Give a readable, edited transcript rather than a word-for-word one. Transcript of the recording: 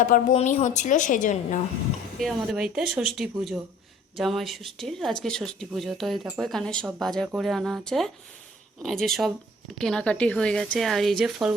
তারপর বমি হচ্ছিলো সেজন্য। আমাদের বাড়িতে ষষ্ঠী পুজো, জামাই ষষ্ঠীর আজকে ষষ্ঠী পুজো। তো এই দেখো এখানে সব বাজার করে আনা আছে, এই যে সব কেনাকাটি হয়ে গেছে। আর এই যে ফল।